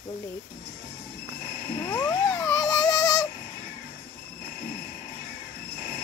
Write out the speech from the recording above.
Will leave.